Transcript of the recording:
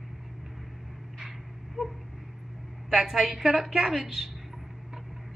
That's how you cut up cabbage.